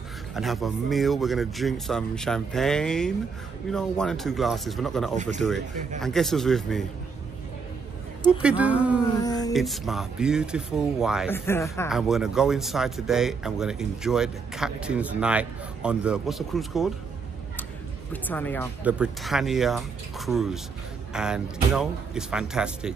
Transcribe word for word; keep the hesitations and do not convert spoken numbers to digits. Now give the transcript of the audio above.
And have a meal. We're gonna drink some champagne, you know, one and two glasses. We're not gonna overdo it. And guess who's with me? Whoopie-doo! It's my beautiful wife. And we're gonna go inside today and we're gonna enjoy the captain's night on the, what's the cruise called? Britannia. The Britannia cruise. And you know, it's fantastic.